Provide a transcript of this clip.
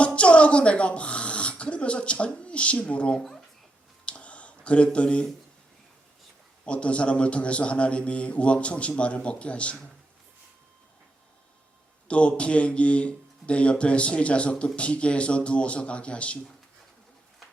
어쩌라고 내가 막 그러면서 전심으로 그랬더니 어떤 사람을 통해서 하나님이 우황청심환을 먹게 하시고 또 비행기 내 옆에 세 좌석도 비게 해서 누워서 가게 하시고.